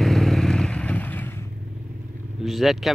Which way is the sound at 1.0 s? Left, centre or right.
Left.